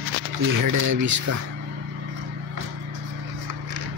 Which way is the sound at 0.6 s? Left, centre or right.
Right.